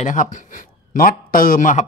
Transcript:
นะครับ น็อตเติมมาครับ